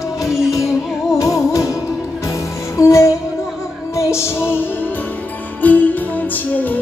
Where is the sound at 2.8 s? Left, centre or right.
Left.